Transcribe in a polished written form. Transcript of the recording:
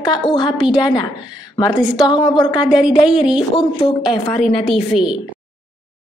KUH Pidana. Martin Sitohang melaporkan dari Dairi untuk Efarina TV.